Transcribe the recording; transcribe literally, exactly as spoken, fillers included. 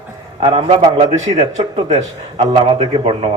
আর আমরা বাংলাদেশিরা ছোট্ট দেশ, আল্লাহ আমাদেরকে বর্ণমালা।